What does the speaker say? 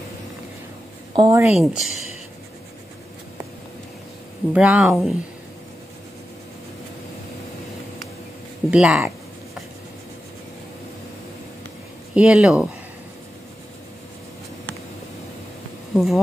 Orange, brown, black, yellow.